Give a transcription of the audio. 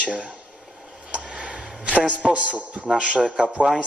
W ten sposób nasze kapłaństwo.